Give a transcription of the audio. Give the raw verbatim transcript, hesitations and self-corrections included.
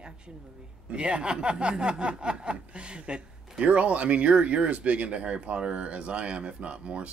Action movie. Yeah. That You're all. I mean, you're you're as big into Harry Potter as I am, if not more.